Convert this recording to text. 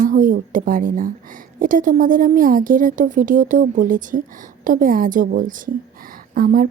হয়ে উঠতে পারে না। এটা তোমাদের আমি আগের একটা ভিডিওতেও বলেছি, তবে আজও বলছি। আমার।